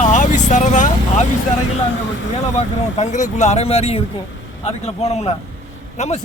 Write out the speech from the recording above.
Office அறை தான். Office அறைகள் அங்கே வேலை பார்க்குறவங்க தங்குறதுக்குள்ள அறை மாதிரியும் இருக்கும். அதுக்குள்ள போனோம்னா நம்ம.